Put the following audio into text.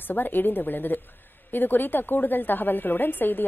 சுவர் இடிந்து விழுந்தது. இது குறித்த கூடுதல் தகவல்களுடன் செய்தி.